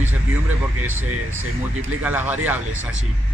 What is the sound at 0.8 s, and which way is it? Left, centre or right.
Speech, right.